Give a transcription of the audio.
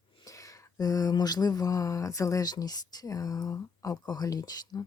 Можлива залежність алкоголічна.